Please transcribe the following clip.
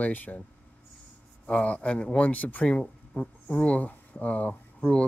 And one supreme rule.